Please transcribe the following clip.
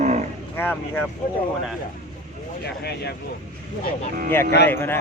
งามมีครับโอ้นะ แยกแม่แยกลูก แยกก็ได้พะนะ